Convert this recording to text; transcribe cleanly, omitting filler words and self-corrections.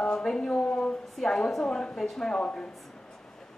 When you see, I also want to pledge my organs.